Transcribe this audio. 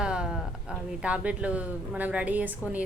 అవి టాబ్లెట్లు మనం రెడీ చేసుకొని.